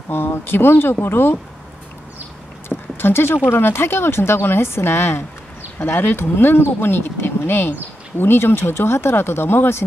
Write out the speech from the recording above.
기본적으로 전체적으로는 타격을 준다고는 했으나 나를 돕는 부분이기 때문에 운이 좀 저조하더라도 넘어갈 수